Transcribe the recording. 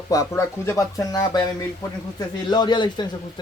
Product খুঁজে পাচ্ছেন না, ভাই আমি মিল্ক প্রোটিন খুঁজতেছি, লরিয়াল এক্সটেনশন খুঁজতেছি।